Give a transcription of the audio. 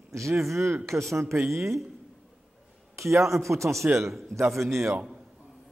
J'ai vu que c'est un pays qui a un potentiel d'avenir.